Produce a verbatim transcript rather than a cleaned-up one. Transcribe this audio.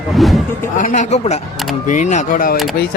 આના કપડા ભીના થોડા હોય પૈસા.